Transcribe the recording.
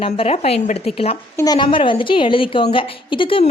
நம்பரை பயன்படுத்திக்கலாம். இந்த நம்பரை வந்துட்டு எழுதிக்கோங்க. இதுக்கு.